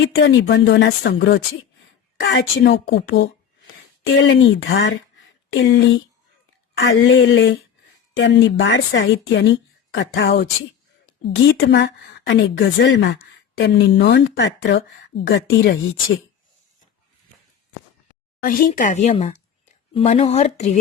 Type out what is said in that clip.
સાહિત્ય નિબંધોના સંગ્રહ છે. કાચનો કૂપો, તેલની ધાર, ટિલ્લી, આલેલે તેમની બાળ સાહિત્યની કથાઓ છે. ગીતમાં અને ગઝલમાં તેમની નોંધપાત્ર ગતિ રહી છે. અહીં કાવ્યમાં મનોહર ત્રિવેદી.